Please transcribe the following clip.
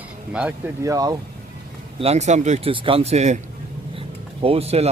Märkte, die ja auch langsam durch das ganze Hostel.